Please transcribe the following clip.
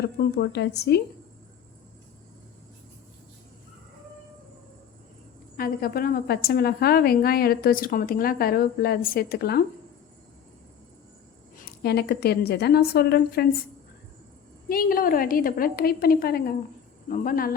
பருப்பும் போட்டாச்சு. அதுக்கப்புறம் நம்ம பச்சை மிளகாய், வெங்காயம் எடுத்து வச்சுருக்கோம் பார்த்திங்களா, கருவேப்பிலை, அது சேர்த்துக்கலாம். எனக்கு தெரிஞ்சதை நான் சொல்கிறேன் ஃப்ரெண்ட்ஸ். நீங்களும் ஒரு வாட்டி இதை போல் ட்ரை பண்ணி பாருங்கள், ரொம்ப நல்லா.